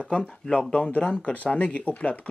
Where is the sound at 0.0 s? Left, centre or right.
Left.